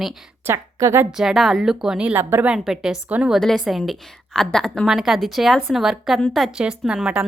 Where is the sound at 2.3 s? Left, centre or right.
Right.